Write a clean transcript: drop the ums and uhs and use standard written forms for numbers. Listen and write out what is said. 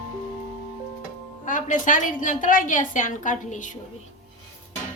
આપણે સારી રીતના તળાઈ ગયા છે, આને કાઢી લઈશું હવે.